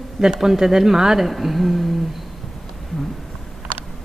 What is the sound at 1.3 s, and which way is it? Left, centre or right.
Speech, centre.